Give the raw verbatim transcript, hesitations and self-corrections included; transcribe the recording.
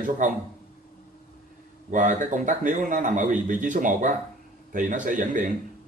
Số không. Và cái công tắc nếu nó nằm ở vị, vị trí số một á thì nó sẽ dẫn điện.